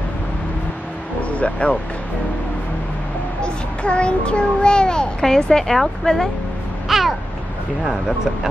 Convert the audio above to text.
This is an elk. It's coming to Willie. Can you say elk, Willie? Elk. Yeah, that's an elk.